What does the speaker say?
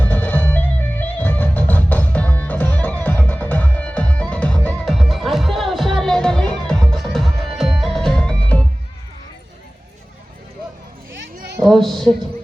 అస్సలు హుషారు లేదండి. Oh shit.